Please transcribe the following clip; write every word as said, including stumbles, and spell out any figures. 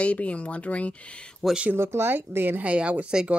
Baby and wondering what she looked like, then hey, I would say go.